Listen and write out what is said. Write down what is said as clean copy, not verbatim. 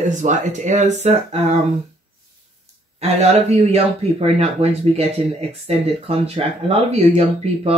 Is what it is. A lot of you young people are not going to be getting extended contract. A lot of you young people.